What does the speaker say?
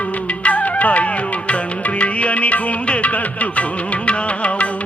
అయ్యో తండ్రి అని గుండె కద్దుకున్నావు.